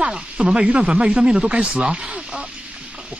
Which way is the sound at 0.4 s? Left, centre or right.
Right.